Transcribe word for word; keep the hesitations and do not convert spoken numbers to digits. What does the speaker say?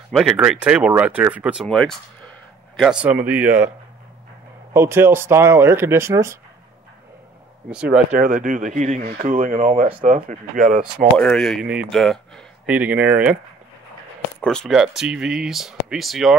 Make a great table right there if you put some legs. Got some of the uh, hotel style air conditioners. You can see right there they do the heating and cooling and all that stuff. If you've got a small area you need uh, heating and air in. Of course, we got T Vs, V C